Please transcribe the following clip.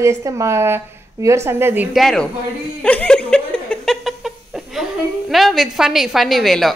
చేస్తే మా వ్యూవర్స్ అందరు తిట్టారు. నా with funny funny వేలో.